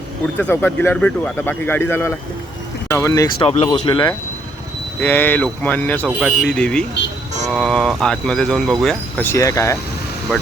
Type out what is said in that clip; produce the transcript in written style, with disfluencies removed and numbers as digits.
पुढच्या चौकात गेल्यावर भेटू. आता बाकी गाडी चालवा लागते. आपण नेक्स्ट स्टॉपला पोचलेलो आहे. ते आहे लोकमान्य चौकातली देवी. आतमध्ये जाऊन बघूया कशी आहे, काय आहे. बट.